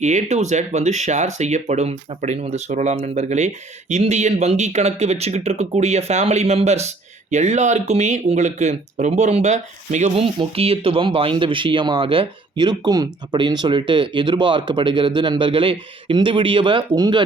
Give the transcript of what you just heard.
A to Z வந்து share செய்யப்படும் அப்படின்னு வந்து சொல்லலாம் நண்பர்களே. இந்தியன் வங்கி கணக்கு வச்சுக்கிட்டு இருக்கக்கூடிய ஃபேமிலி மெம்பர்ஸ் எல்லாருக்குமே உங்களுக்கு ரொம்ப ரொம்ப மிகவும் முக்கியத்துவம் வாய்ந்த விஷயமாக இருக்கும் அப்படின்னு சொல்லிட்டு எதிர்பார்க்கப்படுகிறது நண்பர்களே. இந்த வீடியோவை உங்கள்